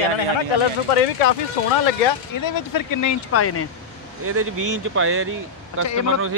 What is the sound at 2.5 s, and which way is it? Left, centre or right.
Speech, left.